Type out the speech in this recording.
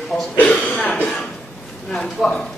Possible. No, but.